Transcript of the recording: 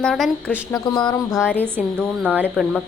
നടൻ കൃഷ്ണകുമാറും ഭാര്യ സിന്ധുവും നാല് പെൺമക്കളുമാണ്.